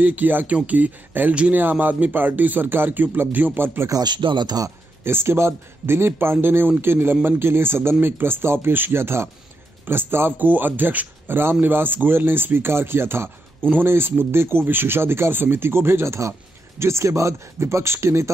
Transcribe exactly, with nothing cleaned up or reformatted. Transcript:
किया क्योंकि एलजी ने आम आदमी पार्टी सरकार की उपलब्धियों पर प्रकाश डाला था। इसके बाद दिलीप पांडे ने उनके निलंबन के लिए सदन में एक प्रस्ताव पेश किया था। प्रस्ताव को अध्यक्ष रामनिवास गोयल ने स्वीकार किया था। उन्होंने इस मुद्दे को विशेषाधिकार समिति को भेजा था, जिसके बाद विपक्ष के नेता।